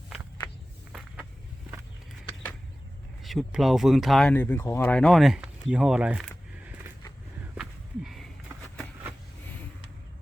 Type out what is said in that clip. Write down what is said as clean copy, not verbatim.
ชุดเพลาเฟืองท้ายนี่เป็นของอะไรเนาะเนี่ยยี่ห้ออะไร